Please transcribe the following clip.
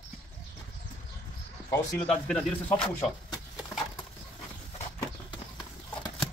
Com o auxílio da desvedadeira, você só puxa, ó.